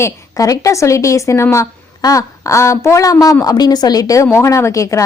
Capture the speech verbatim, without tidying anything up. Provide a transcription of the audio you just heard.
கரெக்டா சொல்லிட்டே சின்னம்மா. ஆ போலாமா அப்படின்னு சொல்லிட்டு மோகனாவை கேட்குறா.